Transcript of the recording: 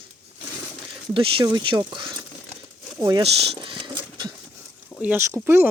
Дощовичок. О, я ж купила.